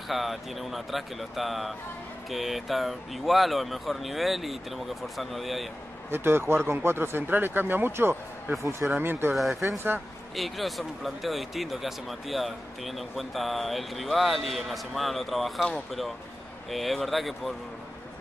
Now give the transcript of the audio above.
Tiene uno atrás que está igual o en mejor nivel y tenemos que esforzarnos día a día. Esto de jugar con cuatro centrales cambia mucho el funcionamiento de la defensa. Y creo que son planteos distintos que hace Matías teniendo en cuenta el rival y en la semana lo trabajamos, pero es verdad que por